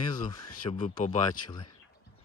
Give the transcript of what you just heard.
Знизу, щоб ви побачили.